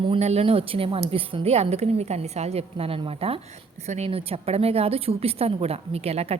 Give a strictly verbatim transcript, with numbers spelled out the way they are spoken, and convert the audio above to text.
మూడు నెలల్లోనే వచ్చినేమో అనిపిస్తుంది. అందుకని మీకు అన్నిసార్లు చెప్తున్నాను అనమాట. సో నేను చెప్పడమే కాదు, చూపిస్తాను కూడా మీకు ఎలా కట్.